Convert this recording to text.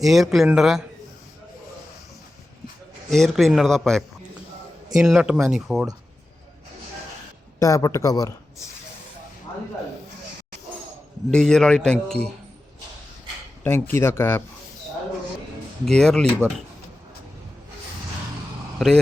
Year cleaner ہے، year cleaner دا pipe, inlet manifold, tappet cover, diesel والی ٹینکی، ٹینکی دا cap, gear liver.